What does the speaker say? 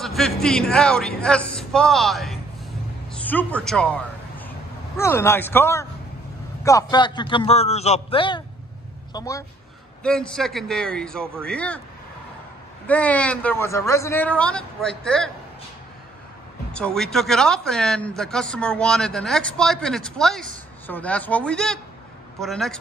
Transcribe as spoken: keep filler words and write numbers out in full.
fifteen Audi S five Supercharged. Really nice car. Got factory converters up there somewhere. Then secondaries over here. Then there was a resonator on it right there. So we took it off and the customer wanted an X-pipe in its place. So that's what we did. Put an X